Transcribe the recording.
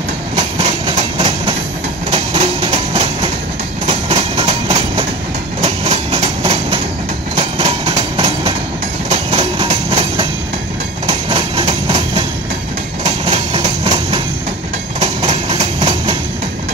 (no speech)